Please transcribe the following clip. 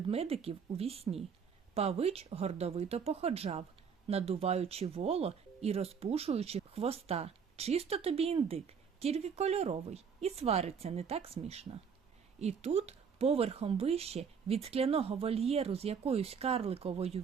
Ведмедиків уві сні. Павич гордовито походжав, надуваючи воло і розпушуючи хвоста. Чисто тобі індик, тільки кольоровий, і свариться не так смішно. І тут, поверхом вище, від скляного вольєру з якоюсь карликовою.